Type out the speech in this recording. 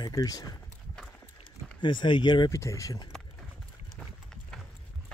Hikers. That's how you get a reputation.